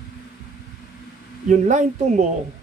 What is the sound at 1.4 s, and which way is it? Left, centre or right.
Speech, right.